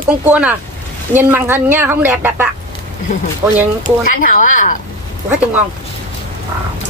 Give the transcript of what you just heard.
Con cua nè, nhìn màn hình nha, không đẹp đẹp ạ. Ôi nhìn con cua. Khanh hào á. Quá trời ngon.